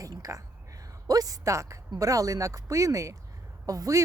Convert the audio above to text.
Ось так брали на кпини. Ви.